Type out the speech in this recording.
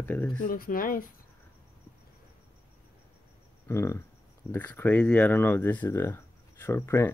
Look at this. It looks nice. Looks crazy. I don't know if this is a short print.